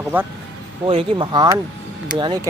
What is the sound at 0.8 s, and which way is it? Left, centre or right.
Speech, right.